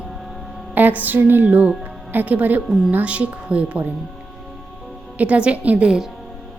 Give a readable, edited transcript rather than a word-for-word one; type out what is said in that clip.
এক শ্রেণীর লোক একেবারে উন্নাসিক হয়ে পড়েন। এটা যে এদের।